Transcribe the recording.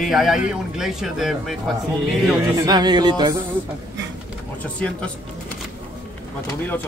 Sí, hay ahí un glacier de 4800. No, Miguelito, eso me gusta. 800, 4800.